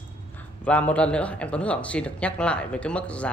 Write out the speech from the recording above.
Và một lần nữa em Tuấn Hưởng xin được nhắc lại về cái mức giá.